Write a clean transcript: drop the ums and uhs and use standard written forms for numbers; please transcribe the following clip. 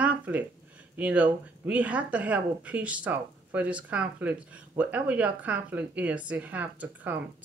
Conflict. You know, we have to have a peace talk for this conflict. Whatever your conflict is, it have to come.